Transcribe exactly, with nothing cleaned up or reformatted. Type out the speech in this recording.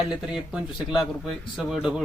काढले तरी एक पंचवीस एक लाख रुपये सबळ ढबळ.